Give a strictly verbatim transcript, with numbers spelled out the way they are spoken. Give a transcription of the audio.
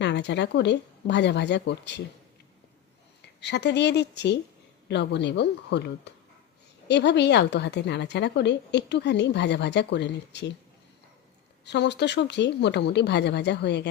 নাড়াচাড়া করে ভাজা ভাজা করছি। সাথে দিয়ে দিচ্ছি লবণ এবং হলুদ। এভাবেই আলতো হাতে নাড়াচাড়া করে একটুখানি ভাজা ভাজা করে নিচ্ছি। সমস্ত সবজি মোটামুটি ভাজা ভাজা হয়ে গেছে।